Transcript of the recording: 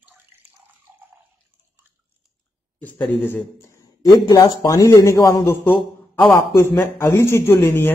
इस तरीके से एक गिलास पानी लेने के बाद में दोस्तों अब आपको इसमें अगली चीज जो लेनी है।